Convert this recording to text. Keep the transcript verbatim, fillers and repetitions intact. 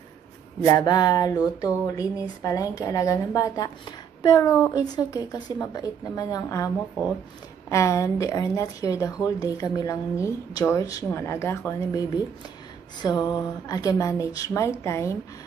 Laba, luto, linis, palengke, alaga ng bata. Pero it's okay kasi mabait naman ang amo ko. And they are not here the whole day. Kami lang ni George, yung alaga ko, ni baby. So, I can manage my time.